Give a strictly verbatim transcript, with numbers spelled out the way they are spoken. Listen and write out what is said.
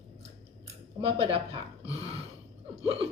เอามาประดับผัก